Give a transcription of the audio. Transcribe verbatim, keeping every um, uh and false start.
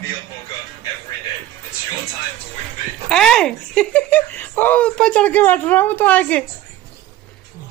Poker every day. It's your time to win big. ए, ओ ऊपर चढ़ के बैठ रहा हूँ तो आके।